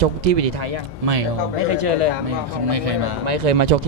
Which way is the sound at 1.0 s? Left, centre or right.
Right.